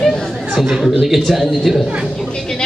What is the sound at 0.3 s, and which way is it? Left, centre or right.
Chatter, centre.